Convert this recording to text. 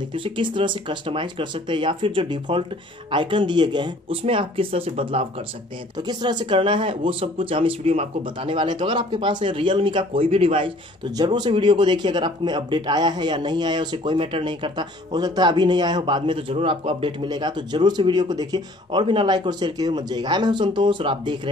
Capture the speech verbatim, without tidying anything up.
देखते हैं उसे किस तरह से कस्टमाइज कर सकते हैं या फिर जो डिफॉल्ट आइकन दिए गए हैं उसमें आप किस तरह से बदलाव कर सकते हैं। तो किस तरह से करना है वो सब कुछ हम इस वीडियो में आपको बताने वाले हैं। तो अगर आपके पास है रियलमी का कोई भी डिवाइस तो जरूर से वीडियो को देखिए। अगर आपको में अपडेट आया है या नहीं आया उसे कोई मैटर नहीं करता, हो सकता है अभी नहीं आया हो, बाद में तो जरूर आपको अपडेट मिलेगा। तो जरूर से वीडियो को देखिए और बिना लाइक और शेयर किए हुए मत जाइएगा। मैं हूं संतोष और आप देख रहे हैं।